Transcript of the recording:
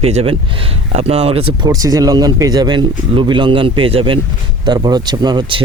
পেয়ে যাবেন। আপনারা আমার কাছে four season longan পেয়ে যাবেন, লুবি লঙ্গান পেয়ে যাবেন, তারপর হচ্ছে আপনার হচ্ছে।